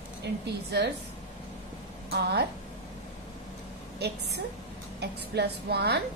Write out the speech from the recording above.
Integers are x, x plus 1.